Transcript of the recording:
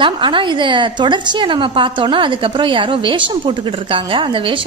ஆனா இத தொடர்ச்சியா நம்ம பார்த்தோம்னா அதுக்கப்புறம் யாரோ வேஷம் போட்டுக்கிட்டு இருக்காங்க. அந்த வேஷம்